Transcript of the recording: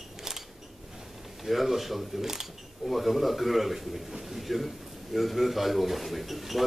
Genel başkanlık demek, o makamın hakkını vermek demektir. Türkiye'nin yönetimine talip olmak demektir.